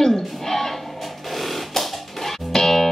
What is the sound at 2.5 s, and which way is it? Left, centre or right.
Music, left.